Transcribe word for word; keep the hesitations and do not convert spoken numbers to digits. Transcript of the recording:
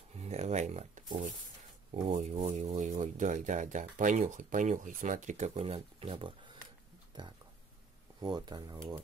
Давай, Марта. Ой, ой, ой, ой, ой, да, да, да. Понюхай, понюхай, смотри, какой набор. Так, вот она, вот.